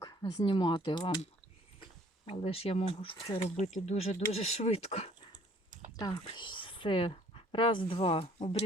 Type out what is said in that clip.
Знімати вам. Але ж я можу це робити дуже-дуже швидко. Так, все. Раз, два.